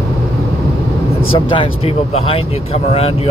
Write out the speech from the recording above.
And sometimes people behind you come around you.